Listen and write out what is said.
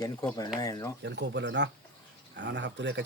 ขียนครบไปแน่เนาะ เขียนครบไปแล้วเนาะ เอานะครับ ตัวเลขก็